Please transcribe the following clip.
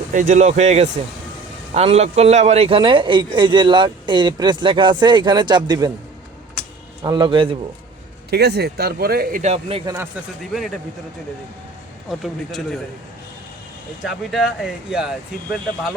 এই যে লক হয়ে গেছে। আনলক করলে আবার এখানে এই যে লাক, এই প্রেস লেখা আছে, এখানে চাপ দিবেন, আনলক হয়ে যাব, ঠিক আছে? তারপরে এটা আপনি এখানে আস্তে আস্তে দিবেন, এটা ভিতরে চলে যাবে। অটোমেটিক চলে যাবে। এই চাবিটা, সিট বেল্টটা ভালো।